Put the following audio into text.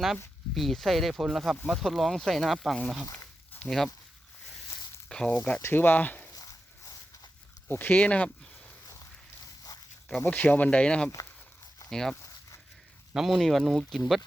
นาปีใส่ได้ผลแล้วครับ มาทดลองใส่นาปังนะครับ นี่ครับ เขาก็ถือว่า โอเคนะครับ กับว่าเขียวบันไดนะครับ นี่ครับ น้ำมูนี่ว่าหนูกินเบิด